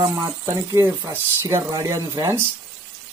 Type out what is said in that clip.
మొత్తానికి ఫ్రెష్గా రెడీ అయింది ఫ్రెండ్స్.